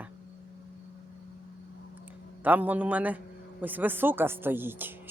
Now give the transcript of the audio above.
Там вон у мене ось висока стоїть.